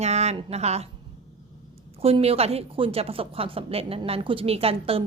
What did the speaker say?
งานนะคะ คุณมีโอกาสที่คุณจะประสบความสำเร็จนั้นๆ คุณจะมีการเติม